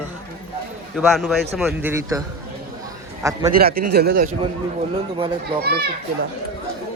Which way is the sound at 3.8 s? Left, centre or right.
Right.